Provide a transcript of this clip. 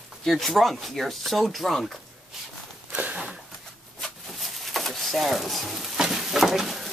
You're drunk. You're so drunk. You're Sarah's.